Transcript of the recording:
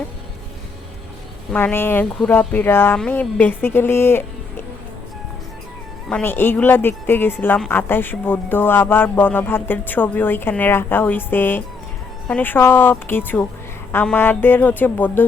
মানে ঘোরাফেরা। আমি বেসিক্যালি মানে এইগুলা দেখতে গেছিলাম, আতাশ বৌদ্ধ, আবার বনভান্তের ছবি ওইখানে রাখা হইছে, মানে সব কিছু। আমাদের হচ্ছে বৌদ্ধ।